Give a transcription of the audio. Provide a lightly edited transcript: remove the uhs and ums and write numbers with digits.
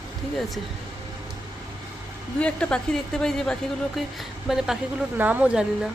ঠিক আছে, দু একটা পাখি দেখতে পাই, যে পাখিগুলোকে মানে পাখিগুলোর নামও জানি না।